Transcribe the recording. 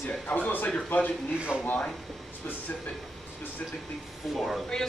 Yeah, I was gonna say your budget needs a line specifically for.